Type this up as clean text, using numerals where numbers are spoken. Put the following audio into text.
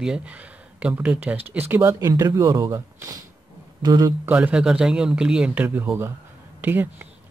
दिया है computer test. इसके बाद इंटरव्यू और होगा, जो जो क्वालिफाई कर जाएंगे उनके लिए इंटरव्यू होगा, ठीक है।